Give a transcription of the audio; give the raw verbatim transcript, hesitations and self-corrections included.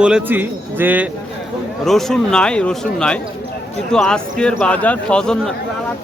বলেছি যে রসুন নাই, রসুন নাই, কিন্তু আজকের বাজার ফজর।